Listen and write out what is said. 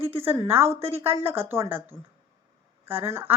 तिचं नाव तरी काढलं का तोंडातून? कारण.